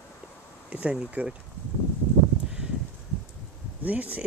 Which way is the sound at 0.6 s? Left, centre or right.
Right.